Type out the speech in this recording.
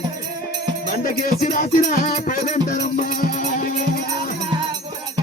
బండకేసి రాసిన పోదంటారమ్మా.